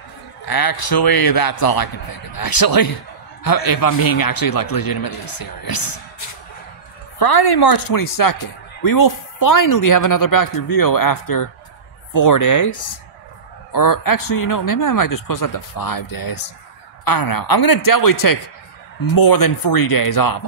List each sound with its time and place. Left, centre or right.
0.5 s speech: left
7.2 s speech: left